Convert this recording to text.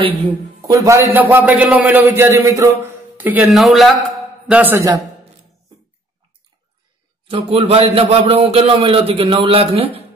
ગયું. કુલ ભારિત નફો આપણે કેટલો મળ્યો વિદ્યાર્થી મિત્રો? તો કે 9,10,000. તો કુલ ભારિત નફો આપણે હું કેટલો મળ્યો? તો કે 9 લાખ ને.